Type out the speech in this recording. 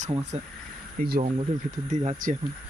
সমস্যা। এই জঙ্গলের ভেতর দিয়ে যাচ্ছি এখন।